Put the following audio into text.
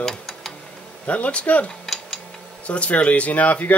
That looks good. So that's fairly easy. Now, if you guys